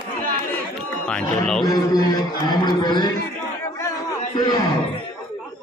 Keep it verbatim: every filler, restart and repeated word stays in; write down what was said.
Point two love. Anamudi police two love.